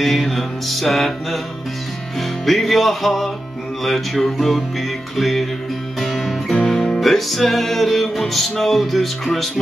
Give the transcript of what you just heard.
And sadness. Leave your heart and let your road be clear. They said it would snow this Christmas.